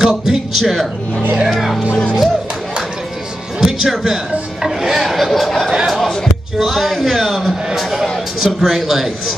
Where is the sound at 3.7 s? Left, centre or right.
Centre.